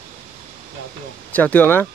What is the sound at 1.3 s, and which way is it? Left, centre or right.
Speech, centre.